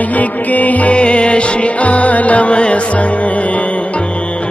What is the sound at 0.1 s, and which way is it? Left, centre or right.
Music, left.